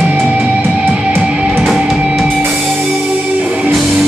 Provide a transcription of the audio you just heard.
(no speech)